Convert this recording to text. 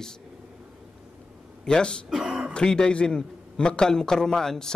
Yes, 3 days in Makkah al-Mukarramah and